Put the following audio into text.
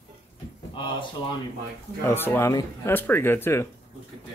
Salami, Mike. Oh, salami. That's pretty good too. Look at that.